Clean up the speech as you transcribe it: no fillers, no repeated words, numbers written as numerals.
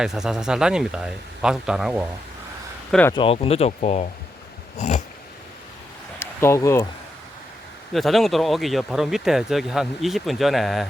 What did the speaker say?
사살사살 다닙니다. 과속도 안 하고. 그래가 조금 늦었고, 또 그 자전거 도로 오기 바로 밑에 저기 한 20분 전에.